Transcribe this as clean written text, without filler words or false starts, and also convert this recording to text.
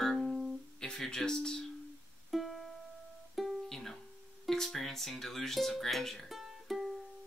If you're just, you know, experiencing delusions of grandeur.